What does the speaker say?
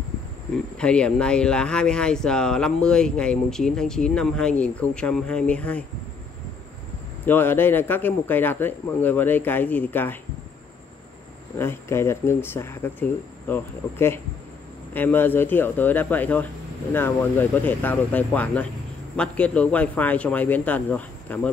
Thời điểm này là 22 giờ 50 ngày 9 tháng 9 năm 2022. Rồi ở đây là các cái mục cài đặt đấy, mọi người vào đây cái gì thì cài. Đây, cài đặt ngưng xả các thứ. Rồi, ok. Em giới thiệu tới đã vậy thôi. Thế nào mọi người có thể tạo được tài khoản này, bắt kết nối wifi cho máy biến tần rồi. Cảm ơn.